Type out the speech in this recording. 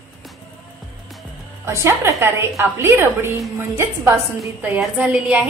अशा प्रकारे आपली रबडी म्हणजेच बासुंदी तयार झालेली आहे.